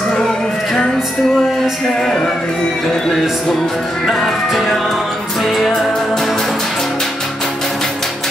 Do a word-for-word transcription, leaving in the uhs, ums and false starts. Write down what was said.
Ruft, kannst du es hören? Die Wildnis ruft nach dir und mir.